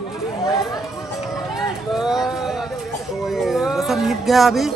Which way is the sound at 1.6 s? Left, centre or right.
Centre.